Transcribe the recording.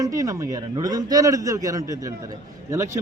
ನಮ್ಮ ಗ್ಯಾರಂಟಿ, ನುಡಿದಂತೆ ನಡೆದಿದ್ದೇವೆ ಗ್ಯಾರಂಟಿ ಅಂತ ಹೇಳ್ತಾರೆ. ಎಲೆಕ್ಷನ್.